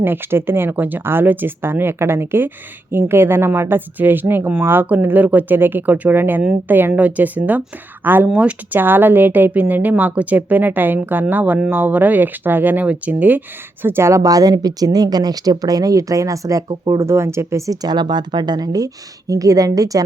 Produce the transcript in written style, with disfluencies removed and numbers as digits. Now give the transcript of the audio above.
Next అయితే నేను కొంచెం ఆలోచిస్తాను ఎక్కడానికి. ఇంకా ఏదన్నమాట సిచ్యువేషన్. ఇంకా మాకు నెల్లూరుకి వచ్చేలేక ఇక్కడ చూడండి ఎంత ఎండ వచ్చేసిందో. ఆల్మోస్ట్ చాలా లేట్ అయిపోయిందండి. మాకు చెప్పిన టైం కన్నా 1 అవర్ ఎక్స్ట్రాగానే వచ్చింది. సో చాలా బాధ అనిపించింది. ఇంకా నెక్స్ట్ ఎప్పుడైనా ఈ ట్రైన్ అసలు ఎక్కకూడదు అని చెప్పేసి చాలా బాధపడ్డానండి. ఇంక ఇదండి.